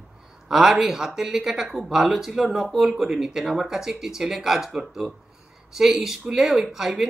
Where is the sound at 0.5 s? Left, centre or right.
Centre.